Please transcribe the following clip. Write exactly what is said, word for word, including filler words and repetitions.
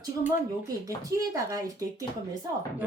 지금은 여기 이제 티에다가 이렇게 입게끔 해서.